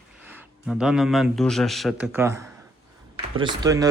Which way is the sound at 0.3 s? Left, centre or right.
Centre.